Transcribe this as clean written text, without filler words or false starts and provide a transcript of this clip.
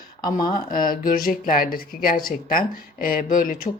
Ama göreceklerdir ki gerçekten böyle çok